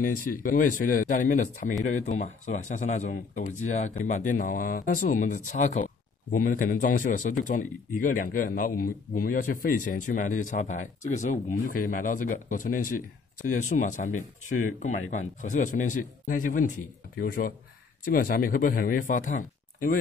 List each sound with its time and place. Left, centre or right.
0.4 s speech: left